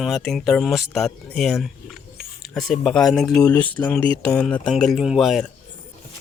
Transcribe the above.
Ang ating thermostat, ayan. Kasi baka naglulus lang dito, natanggal yung wire.